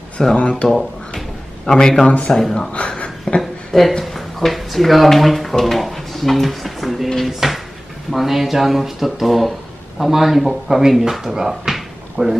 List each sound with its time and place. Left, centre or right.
0.4 s speech: left
0.7 s a man's voice: centre
2.0 s speech: left
2.4 s a man's voice: centre
2.7 s a sound: left
3.3 s a sound: centre
4.0 s speech: centre